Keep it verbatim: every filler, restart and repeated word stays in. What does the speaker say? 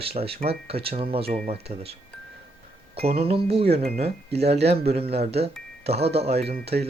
Karşılaşmak kaçınılmaz olmaktadır. Konunun bu yönünü ilerleyen bölümlerde daha da ayrıntıyla.